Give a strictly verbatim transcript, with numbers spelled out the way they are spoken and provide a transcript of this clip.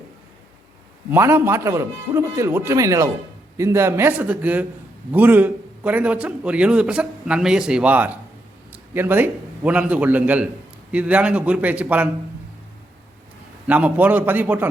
மனம் மாற்றம் வரும், குடும்பத்தில் ஒற்றுமை நிலவும். இந்த மேசத்துக்கு குரு குறைந்தபட்சம் ஒரு எழுபது பர்சன்ட் நன்மையை செய்வார் என்பதை உணர்ந்து கொள்ளுங்கள். இதுதானுங்க குரு பயிற்சி பலன். நாம் போன ஒரு பதிவு போட்டோம்.